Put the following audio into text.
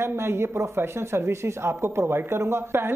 मैं ये professional services आपको प्रोवाइड करूंगा। पहले।